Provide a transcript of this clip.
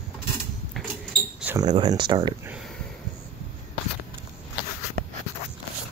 So I'm going to go ahead and start it.